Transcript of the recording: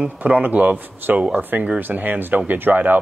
Put on a glove so our fingers and hands don't get dried out.